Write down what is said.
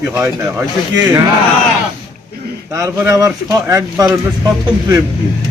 হয় না, হয়েছে কি? তারপরে আবার একবার হলো স্বতন্ত্র এমপি।